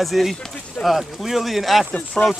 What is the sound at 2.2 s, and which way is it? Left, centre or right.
Speech, left.